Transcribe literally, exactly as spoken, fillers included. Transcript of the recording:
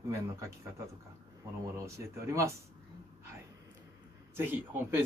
譜面の書き方とかもろもろ教えております。はい、ぜひホームページ。